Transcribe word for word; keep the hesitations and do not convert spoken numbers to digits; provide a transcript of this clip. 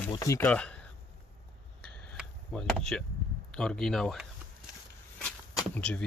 Błotnika. Widzicie, oryginał drzwi.